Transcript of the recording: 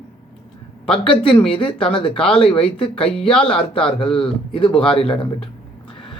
பக்கத்தின் மீது தனது காலை வைத்து கையால் அறுத்தார்கள். இது புகாரில் இடம்பெற்று.